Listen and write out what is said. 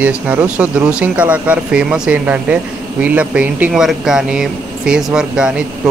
చేసినారు. So Dhruv Singh Kalakar famous ఏంటంటే వీళ్ళ పెయింటింగ్ వర్క్ కానీ ఫేస్ వర్క్ కానీ.